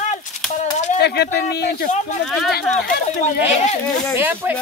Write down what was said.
Para darle Es que este niño, como que ya Vean pues.